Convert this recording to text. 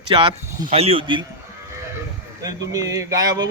च्या आत खाली होतील. तर तुम्ही गाया बघू.